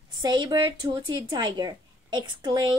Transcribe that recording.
Saber-toothed tiger, exclaimed.